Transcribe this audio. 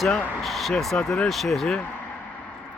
Şehzadeler şehri.